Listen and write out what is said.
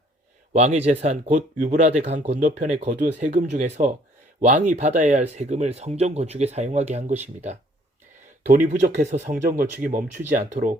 왕의 재산 곧 유브라데 강 건너편에 거둔 세금 중에서 왕이 받아야 할 세금을 성전 건축에 사용하게 한 것입니다. 돈이 부족해서 성전 건축이 멈추지 않도록.